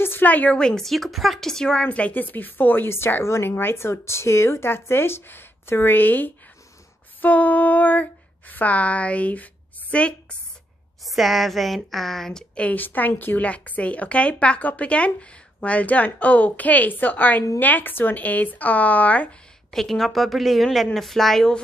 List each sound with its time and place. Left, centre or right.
0.0 s a sound: left
0.6 s a woman's voice: centre
1.9 s speech: left
7.2 s a sound: left
11.1 s a woman's voice: centre
12.6 s a woman's voice: left
19.7 s a woman's voice: centre